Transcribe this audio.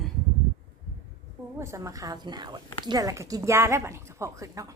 โอ้ย สมาขาวที่หนาวอะ กินแล้วก็กินยาแล้วบัดนี้กระเพาะขึ้นเนาะ